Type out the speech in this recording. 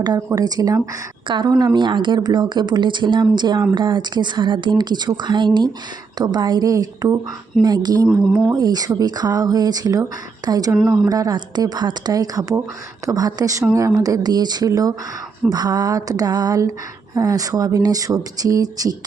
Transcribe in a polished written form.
Order করেছিলাম, কারণ আমি আগের ব্লগে বলেছিলাম যে আমরা আজকে সারাদিন কিছু খাইনি, তো বাইরে একটু ম্যাগি, মোমো এইসবই খাওয়া হয়েছিল, তাই জন্য আমরা রাত্রে ভাতটাই খাবো। তো ভাতের সঙ্গে আমাদের দিয়েছিল ভাত, ডাল, সোয়াবিনের সবজি, চিকেন।